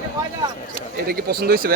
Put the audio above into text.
এটা কি পছন্দ হয়েছে?